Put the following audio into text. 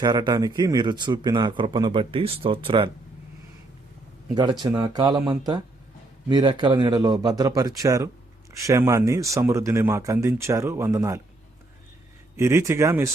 చేరటానికి మీరు చూపిన కృపను బట్టి స్తోత్రాలు. గడచిన కాలమంతా మీ రెక్కల నీడలో భద్రపరిచారు, క్షేమాన్ని సమృద్ధిని మాకు అందించారు. వందనాలు. ఈ రీతిగా మీ